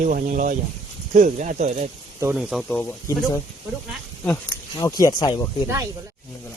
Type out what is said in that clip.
ວຍັງລອຍຢູ່ ຖືກແລ້ວ ອາໂຕ້ຍໄດ້โตหนึ่งสองโตบ่ กินเฉย ปลาดุกนะ เออ เอาเขียดใส่บ่คืน ได้บ่ละ นี่บ่ละ